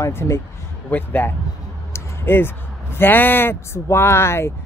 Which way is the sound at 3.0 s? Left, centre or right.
Left.